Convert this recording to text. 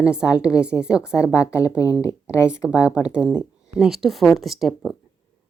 Salt వేసేసి ఒకసారి బాగా కలిపేయండి, రైస్కి బాగా పడుతుంది. Next fourth step.